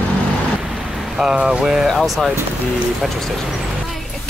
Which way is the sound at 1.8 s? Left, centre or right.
Centre.